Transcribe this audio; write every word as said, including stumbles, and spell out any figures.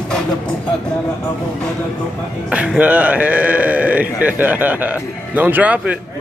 Hey. Don't drop it.